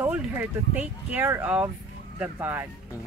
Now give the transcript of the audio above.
Told her to take care of the bag.